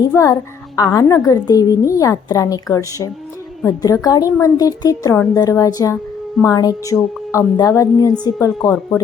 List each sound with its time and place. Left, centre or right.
0.0 s a woman's voice: centre